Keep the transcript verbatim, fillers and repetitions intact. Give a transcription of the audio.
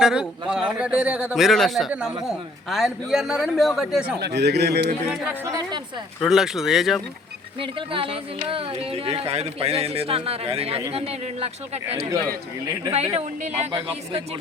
మా అవనిగడ్డ ఏరియా కదా, మీరు లక్ష. అంటే నమ్మకం. ఆయన పిఎన్ఆర్ అని మేము కట్టేసాం. నీ దగ్గర ఏం లేదండి. రెండు లక్షలు కట్టాను సార్. రెండు లక్షలు ఏ జాబ్? మెడికల్ కాలేజీలో రేడియాలజీ అన్నారండి. అందుకని నేను రెండు లక్షలు కట్టాను. బయట ఉండి లేక తీసుకొచ్చి.